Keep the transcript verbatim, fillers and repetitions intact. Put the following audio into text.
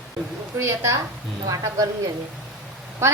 उकळी येता, वाटाप घालून घेऊया.